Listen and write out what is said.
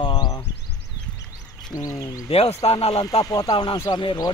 దేవస్థానాలంతా పోతా ఉన్నాం స్వామి. రోడ్.